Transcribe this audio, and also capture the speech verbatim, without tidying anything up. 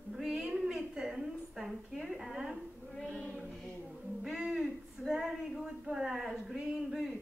Green mittens, thank you. And Green boots. Very good, Balázs. Green boots.